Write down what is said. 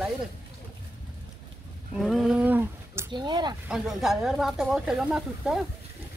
Aire. ¿Y quién era? Cuando saber, vos que yo me asusté.